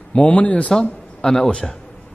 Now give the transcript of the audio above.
Mo'min inson ana o'sha.